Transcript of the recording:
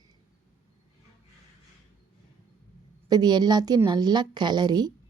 இப்போ இது எல்லாத்தையும் நல்லா கிளறி.